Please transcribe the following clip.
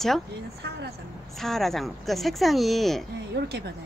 얘는 사하라 장미. 사하라 장미. 그러니까 색상이 네, 이렇게 변해요.